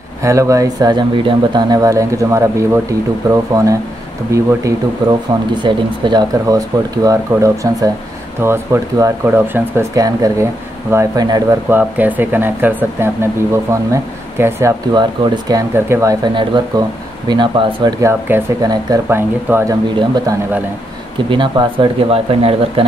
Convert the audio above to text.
Hello guys, आज हम video में बताने वाले हैं कि जो हमारा Vivo T2 Pro phone है, तो Vivo T2 Pro phone की सेटिंग्स पे जाकर hotspot QR code options है, तो hotspot QR code options को स्कैन करके वाईफाई नेटवर्क को आप कैसे कनेक्ट कर सकते हैं अपने Vivo phone में, कैसे आप QR code scan करके वाईफाई नेटवर्क को बिना पासवर्ड के आप कैसे कनेक्ट कर पाएंगे, तो आज हम वीडियो में बताने वाले हैं कि बिना पासवर्ड के वाईफाई नेटवर्क।